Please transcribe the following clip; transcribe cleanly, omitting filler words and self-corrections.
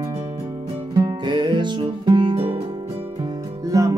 Que he sufrido la